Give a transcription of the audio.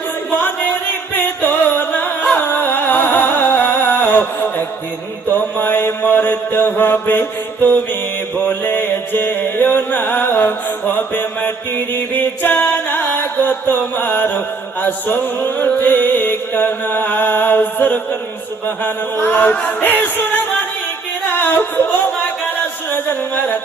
মনের বেদনা। একদিন তোমায় মরতে হবে, তুমি বলে যেও না, হবে মাটির বিছানা গো তোমার আসল ঠিকানা। সুবহানাল্লাহ। এই সোনা মানিকেরা, ও মা কালা শুনে।